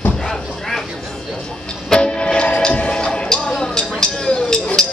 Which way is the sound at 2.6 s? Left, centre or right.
Left.